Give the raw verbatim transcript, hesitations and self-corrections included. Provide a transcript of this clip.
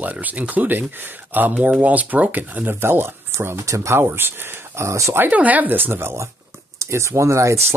Letters, including uh, More Walls Broken, a novella from Tim Powers. Uh, so I don't have this novella. It's one that I had